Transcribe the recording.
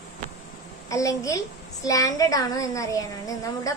അല്ലെങ്കിൽ സ്ലാൻഡഡ് ആണോ എന്നറിയാനാണ്. നമ്മുടെ